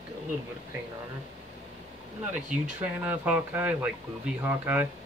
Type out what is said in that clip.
Got a little bit of paint on him. I'm not a huge fan of Hawkeye, like movie Hawkeye.